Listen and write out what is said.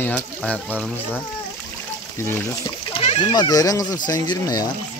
Ayaklarımızla giriyoruz. Zümma derin kızım, sen girme ya.